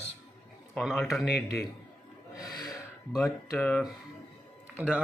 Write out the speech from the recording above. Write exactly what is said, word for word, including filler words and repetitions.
On alternate day. But uh, the